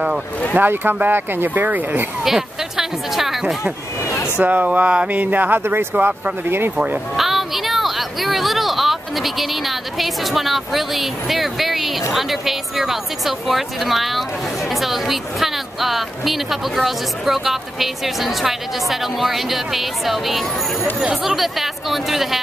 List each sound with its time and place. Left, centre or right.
0.6 s speech: right
2.2 s speech: centre
4.0 s a sound: left
4.5 s speech: right
5.6 s speech: right
5.9 s speech: right
7.2 s speech: centre